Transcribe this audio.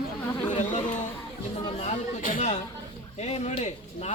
ಇವರೆಲ್ಲರೂ ನಿಮ್ಮನ್ನು ನಾಲ್ಕು ಜನ, ಏ ನೋಡಿ.